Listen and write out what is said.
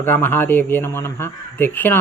దుర్గా మహాదేవ్యే నమో నమః. దక్షిణ.